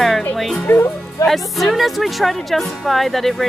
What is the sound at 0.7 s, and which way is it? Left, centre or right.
Speech, left.